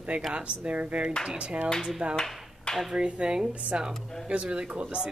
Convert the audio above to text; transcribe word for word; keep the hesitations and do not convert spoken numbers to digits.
They got, so they were very detailed about everything. So it was really cool to see.